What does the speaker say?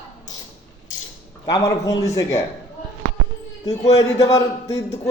তা আমার ফোন দিছে কে? তুই কয়ে দিতে পার, তুই।